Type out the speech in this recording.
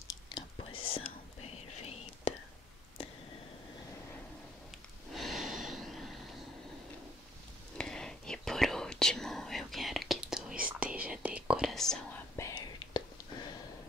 A posição perfeita. E por último, eu quero que tu esteja de coração aberto.